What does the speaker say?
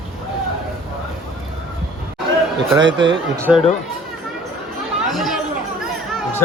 ఇక్కడైతే ఇటు సైడు.